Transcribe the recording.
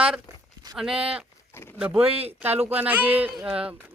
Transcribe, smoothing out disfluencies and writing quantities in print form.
અને ડભોઈ તાલુકાના જે